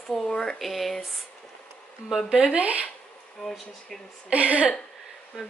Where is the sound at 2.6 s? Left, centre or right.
Right.